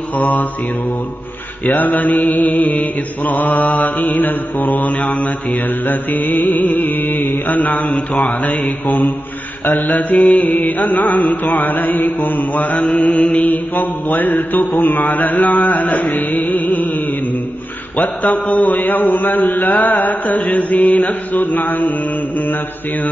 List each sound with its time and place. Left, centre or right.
0.2 s mantra: left
1.7 s mantra: left
5.9 s mantra: left
13.3 s mantra: left
14.8 s carnatic music: left
18.2 s mantra: left